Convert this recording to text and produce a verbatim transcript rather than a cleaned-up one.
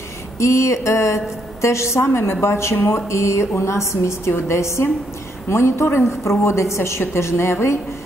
І е, те ж саме ми бачимо і у нас в місті Одесі. Моніторинг проводиться щотижневий.